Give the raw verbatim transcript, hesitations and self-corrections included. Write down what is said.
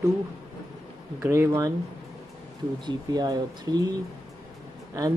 two, gray one to G P I O three, and